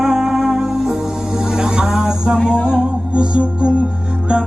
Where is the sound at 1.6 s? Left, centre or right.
Centre.